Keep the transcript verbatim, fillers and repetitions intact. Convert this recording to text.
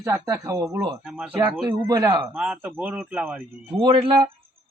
ચાટતા ખાવો બોલો. શાક તો અમારે તો ગોળ- એવું બનાવે. માર તો ગોળ રોટલા વાળી જેવું. ગોળ એટલે.